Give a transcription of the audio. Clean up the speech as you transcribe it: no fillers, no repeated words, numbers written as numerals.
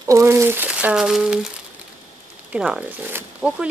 Und genau, das sind Brokkoli.